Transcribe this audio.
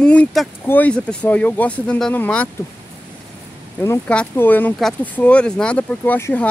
Muita coisa, pessoal, e eu gosto de andar no mato. Eu não cato flores, nada, porque eu acho errado.